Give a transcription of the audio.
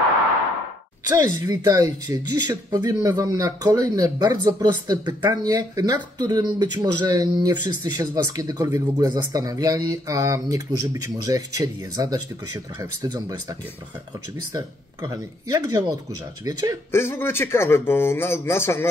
Cześć, witajcie. Dziś odpowiemy Wam na kolejne bardzo proste pytanie, nad którym być może nie wszyscy się z Was kiedykolwiek w ogóle zastanawiali, a niektórzy być może chcieli je zadać, tylko się trochę wstydzą, bo jest takie trochę oczywiste. Kochani, jak działa odkurzacz, wiecie? To jest w ogóle ciekawe, bo nasza